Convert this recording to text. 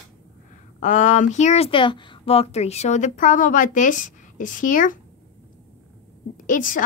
Here is the Valk 3. So the problem about this is here, it's